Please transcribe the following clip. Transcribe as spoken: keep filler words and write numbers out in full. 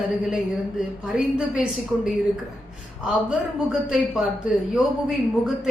அருகில இருந்து பரிந்து பேசிக்கொண்டு இருக்கிறார். அவர் முகத்தை பார்த்து, யோபுவின் முகத்தை.